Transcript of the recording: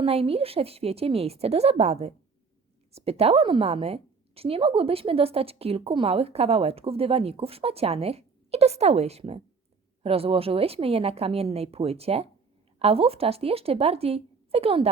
Najmilsze w świecie miejsce do zabawy. Spytałam mamy, czy nie mogłybyśmy dostać kilku małych kawałeczków dywaników szmacianych i dostałyśmy. Rozłożyłyśmy je na kamiennej płycie, a wówczas jeszcze bardziej wyglądały.